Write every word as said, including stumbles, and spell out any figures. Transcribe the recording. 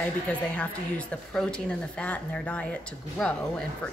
Because they have to use the protein and the fat in their diet to grow and for